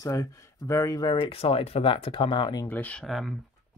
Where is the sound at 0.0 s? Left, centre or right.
Left.